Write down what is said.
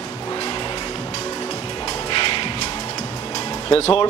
Just hold.